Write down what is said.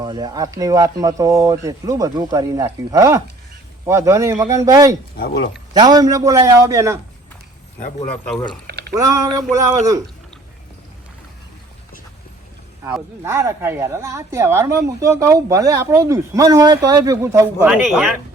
લે, આટલી વાતમાં તો કેટલું બધું કરી નાખ્યું. હા, વાંધો નહીં મગનભાઈ. હા, બોલો. જાઓ, એમને બોલાવી આવો બેના. હા, બોલાવતા હું, હેડો. બોલાવો કે બોલાવો છો? આ બધું ના રખાય યાર. અને આ તહેવારમાં હું તો કહું, ભલે આપણો દુશ્મન હોય તોય ભેગું થવું પડે. અને યાર.